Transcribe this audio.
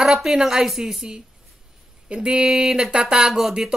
Harapin ng ICC. Hindi nagtatago dito.